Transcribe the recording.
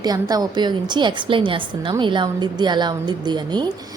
అంతా ఉపయోగించి ఎక్స్ప్లెయిన్ చేస్తున్నాం, ఇలా ఉండిద్ది అలా ఉండిద్ది అని.